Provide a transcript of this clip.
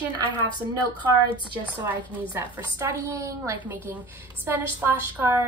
I have some note cards just so I can use that for studying, like making Spanish flashcards.